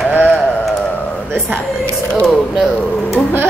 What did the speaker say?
Oh, this happens. Oh no.